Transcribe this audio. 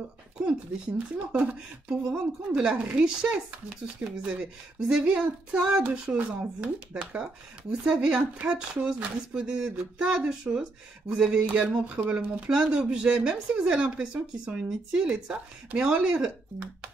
Compte définitivement, pour vous rendre compte de la richesse de tout ce que vous avez. Vous avez un tas de choses en vous, d'accord? Vous savez un tas de choses, vous disposez de tas de choses. Vous avez également probablement plein d'objets, même si vous avez l'impression qu'ils sont inutiles et tout ça, mais en les